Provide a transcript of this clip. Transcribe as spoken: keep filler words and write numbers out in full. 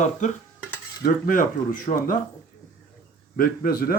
Artık dökme yapıyoruz şu anda. Bekmez ile.